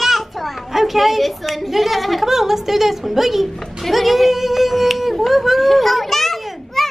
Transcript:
Okay. Do this one. Do this one. Come on, let's do this one. Boogie. Boogie. Woohoo.